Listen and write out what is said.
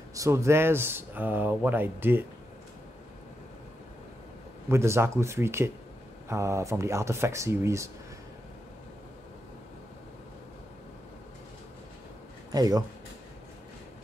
So there's what I did with the Zaku 3 kit from the Artifact series. There you go.